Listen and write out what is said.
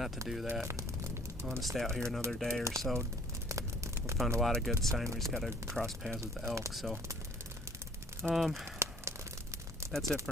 Not to do that. I want to stay out here another day or so. We found a lot of good sign. We just got to cross paths with the elk. So that's it for